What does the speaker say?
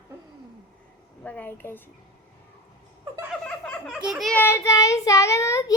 बघा ही कशी. किती वेळचा आम्ही सांगत होतो.